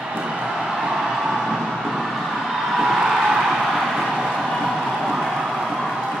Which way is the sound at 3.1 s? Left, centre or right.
Centre.